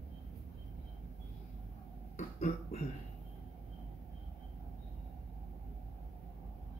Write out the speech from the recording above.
(no speech)